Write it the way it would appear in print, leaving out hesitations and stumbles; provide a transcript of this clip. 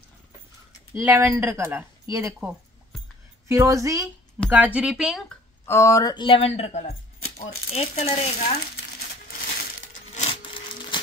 Lavender colour, ये देखो फिरोजी, गाजरी पिंक और लेवेंडर कलर। और एक कलर हैगा।